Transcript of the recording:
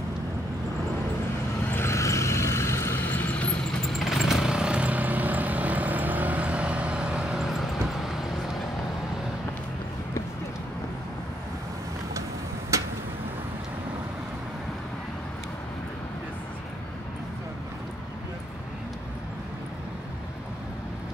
(no speech)